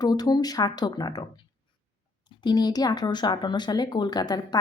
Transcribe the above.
প্রথম সার্থক নাটক। তিনি এটি 1858 সালে কলকাতার